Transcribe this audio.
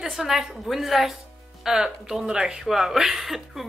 Het is vandaag woensdag, donderdag, wauw. Goed.